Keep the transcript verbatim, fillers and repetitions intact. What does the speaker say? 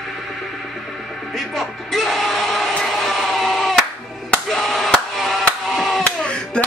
People.